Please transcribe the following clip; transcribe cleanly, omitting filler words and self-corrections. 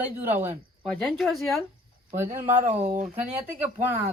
લઈ જુરાવો એમ. ભજન ચો છે હાલ? ભજન મારો ઓળખાણી હતી કે ફોન.